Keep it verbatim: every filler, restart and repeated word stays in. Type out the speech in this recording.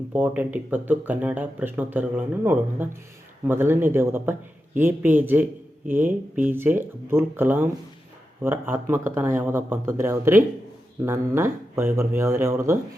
Important ಇಪ್ಪತ್ತು ಕನ್ನಡ ಪ್ರಶ್ನೋತ್ತರಗಳನ್ನು ನೋಡೋಣ. ಮೊದಲನೇದು ಯಾವುದಪ್ಪ? A P J A P J Abdul Kalam ಅವರ ಆತ್ಮಕಥನ ಯಾವುದಪ್ಪ ಅಂತಂದರೆ ಯಾವ್ದು ರೀ? ನನ್ನ ಬಯೋಗ್ರಫಿ. ಯಾವ್ದು ರೀ ಅವ್ರದ್ದು?